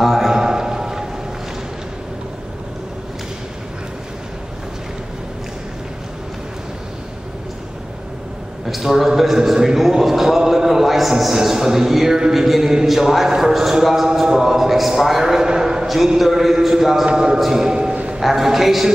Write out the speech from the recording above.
Aye. Next order of business, renewal of club liquor licenses for the year beginning July 1st, 2012, expiring June 30th, 2013. Applications